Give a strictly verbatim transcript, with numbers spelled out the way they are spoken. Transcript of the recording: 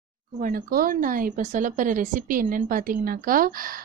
வணக்கம். நான் இப்போ சொல்ல போகிற ரெசிபி என்னன்னு பார்த்தீங்கன்னாக்கா,